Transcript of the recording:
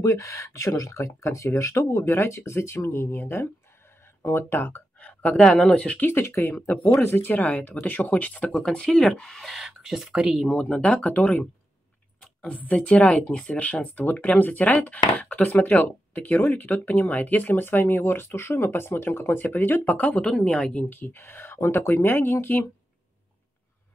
Для чего нужен консилер? Чтобы убирать затемнение, да? Вот так. Когда наносишь кисточкой, поры затирает. Вот еще хочется такой консилер, как сейчас в Корее модно, да, который затирает несовершенство. Вот прям затирает. Кто смотрел такие ролики, тот понимает. Если мы с вами его растушуем и посмотрим, как он себя поведет, пока вот он мягенький. Он такой мягенький.